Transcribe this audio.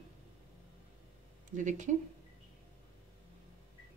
ये देखिए।